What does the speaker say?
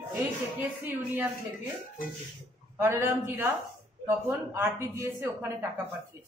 এই কেকেএসসি ইউনিয়ন থেকে হরেরামজিরা তখন আরটিজিএস এ ওখানে টাকা পাঠিয়েছে।